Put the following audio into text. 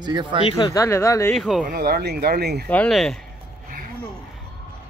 Sigue Frankie. Hijo, dale, dale, hijo. Bueno, darling, darling. Dale.